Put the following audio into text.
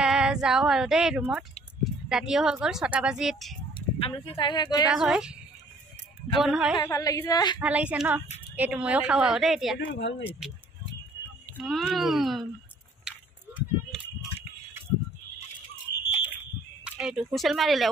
যাওঁ আৰু দেই ৰুমত। ৰাতিও হৈ গ'ল, 6টা বাজিত। আমলখি খাই খাই গৈ আছো। কিবা হয়, বন হয়। খাই ভাল লাগিছে। ভাল লাগিছে ন? এইটো ময়ো খাওঁ আৰু দেই এতিয়া। ভাল লাগিছে। এইটো হুইচেল মাৰিলে।